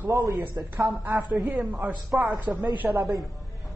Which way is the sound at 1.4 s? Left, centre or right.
Centre.